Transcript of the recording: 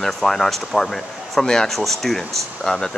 Their fine arts department from the actual students that they